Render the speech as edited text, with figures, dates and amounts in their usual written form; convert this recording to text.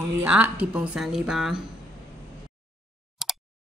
လေးကဒီပုံစံလေးပါ။